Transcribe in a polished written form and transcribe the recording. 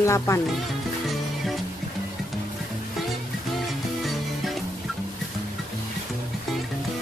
8.